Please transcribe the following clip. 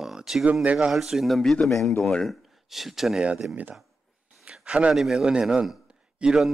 지금 내가 할 수 있는 믿음의 행동을 실천해야 됩니다. 하나님의 은혜는 이런